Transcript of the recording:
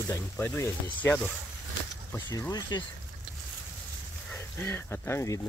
Куда не пойду, я здесь сяду, посижу здесь, а там видно.